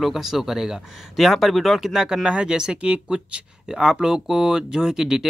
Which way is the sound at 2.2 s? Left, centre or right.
Centre.